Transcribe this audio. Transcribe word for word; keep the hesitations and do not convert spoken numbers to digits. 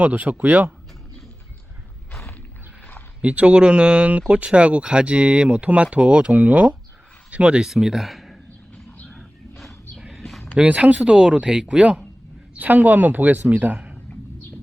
놓으셨고요. 이쪽으로는 고추하고 가지, 뭐 토마토 종류 심어져 있습니다. 여긴 상수도로 돼 있고요. 창고 한번 보겠습니다.